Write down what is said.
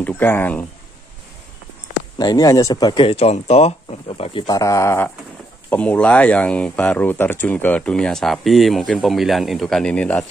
Indukan. Nah, ini hanya sebagai contoh untuk bagi para pemula yang baru terjun ke dunia sapi. Mungkin pemilihan indukan ini